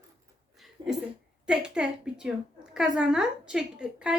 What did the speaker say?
Neyse. Tekte bitiyor. Kazanan çek.